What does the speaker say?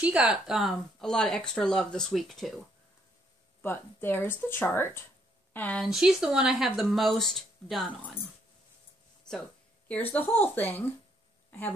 She got a lot of extra love this week too. But there's the chart, and she's the one I have the most done on. So here's the whole thing. I have